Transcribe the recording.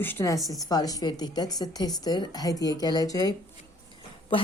3 dənəsi sifariş verdikdə sizə tester hədiyyə gələcək. Bu.